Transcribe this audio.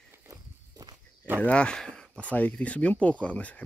Era pra sair que tem que subir um pouco, ó. Mas é